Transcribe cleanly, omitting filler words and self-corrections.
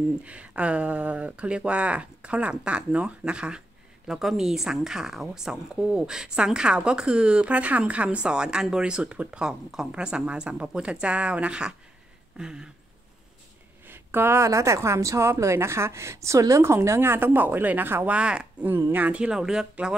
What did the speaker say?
เขาเรียกว่าข้าวหลามตัดเนาะนะคะ แล้วก็มีสังขาวสองคู่ สังขาวก็คือพระธรรมคำสอนอันบริสุทธิ์ผุดผ่องของพระสัมมาสัมพุทธเจ้านะคะ ก็แล้วแต่ความชอบเลยนะคะ ส่วนเรื่องของเนื้องานต้องบอกไว้เลยนะคะ ว่างานที่เราเลือกแล้ว